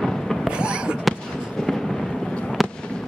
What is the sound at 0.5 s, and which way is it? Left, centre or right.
Fireworks, centre.